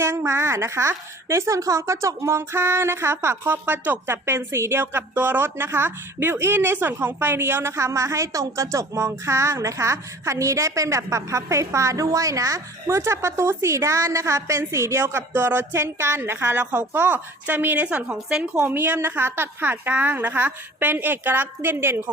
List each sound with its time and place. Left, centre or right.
0.0 s speech: right
17.8 s speech: centre
18.7 s a woman's voice: right